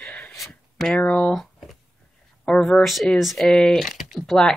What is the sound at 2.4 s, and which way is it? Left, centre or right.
Speech, centre.